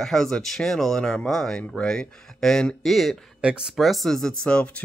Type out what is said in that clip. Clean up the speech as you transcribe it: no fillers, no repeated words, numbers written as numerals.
Has a channel in our mind, right? And it expresses itself to